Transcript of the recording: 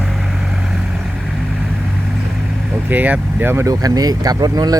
โอเคครับ เดี๋ยวมาดูคันนี้กลับรถนู้นเลย